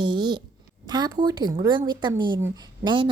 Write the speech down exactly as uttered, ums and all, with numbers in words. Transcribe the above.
นี้ ถ้าพูดถึงเรื่องวิตามินแน่